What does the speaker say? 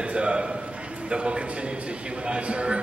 That will continue to humanize her.